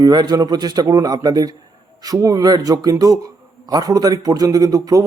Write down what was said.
বিবাহের জন্য প্রচেষ্টা করুন। আপনাদের শুভ বিবাহের যোগ কিন্তু 18 তারিখ পর্যন্ত কিন্তু প্রবল।